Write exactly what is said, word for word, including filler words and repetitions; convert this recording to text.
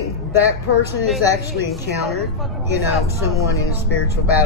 That person has actually encountered, you know, someone in a spiritual battle.